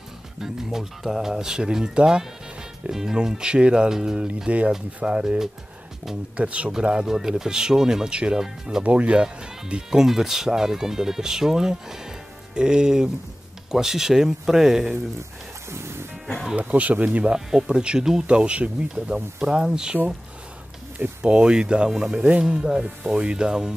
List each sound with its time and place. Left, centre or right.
0.4 s speech: centre
8.8 s speech: right; by 15.0 s centre
15.7 s music: right
16.5 s speech: right
17.5 s speech: centre
21.2 s speech: right